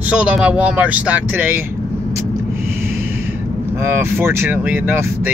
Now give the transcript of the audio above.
Sold all my Walmart stock today. Fortunately enough,